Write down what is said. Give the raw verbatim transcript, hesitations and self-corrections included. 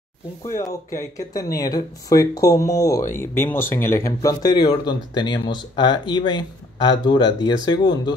Un cuidado que hay que tener fue como vimos en el ejemplo anterior, donde teníamos A y B. A dura diez segundos.